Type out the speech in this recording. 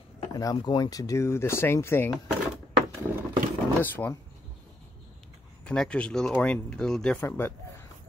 And I'm going to do the same thing on this one. Connector's a little oriented, a little different, but